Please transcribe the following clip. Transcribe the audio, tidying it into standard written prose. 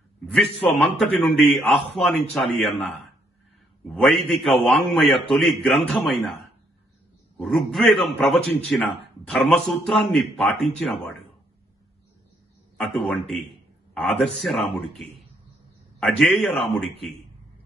విశ్వమంతటి నుండి ఆహ్వానించాలి అన్న వైదిక వాంగ్మయ తొలి గ్రంథమైన ఋగ్వేదం ప్రవచించిన ధర్మసూత్రాన్ని పాటించినవాడు. అటువంటి ఆదర్శ రాముడికి, అజేయ రాముడికి.